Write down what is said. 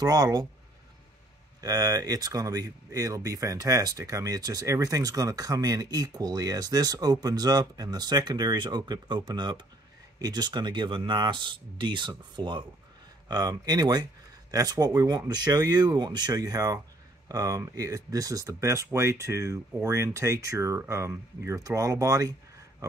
Throttle, it'll be fantastic. I mean, it's just everything's going to come in equally. As this opens up and the secondaries open up, it's just going to give a nice, decent flow. Anyway, that's what we want to show you. We want to show you how this is the best way to orientate your throttle body.